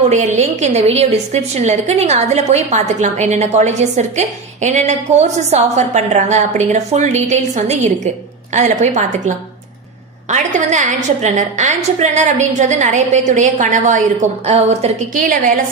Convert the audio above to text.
உடைய லிங்க் இந்த வீடியோ டிஸ்கிரிப்ஷன்ல இருக்கு. நீங்க அதுல போய் பாத்துக்கலாம். என்னென்ன காலேஜஸ் இருக்கு, என்னென்ன கோர்சஸ் ஆஃபர் பண்றாங்க அப்படிங்கிற ஃபுல் டீடைல்ஸ் வந்து இருக்கு. அதுல போய் பாத்துக்கலாம். அடுத்து வந்து ஆண்டர்பிரனர். ஆண்டர்பிரனர் அப்படின்றது நிறைய பேர்த்துடைய கனவா இருக்கும். ஒருத்தருக்கு கீழே வேலை